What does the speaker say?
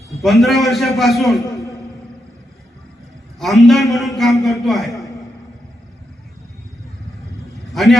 15 वर्षापासून आमदार म्हणून काम करतो आहे आणि.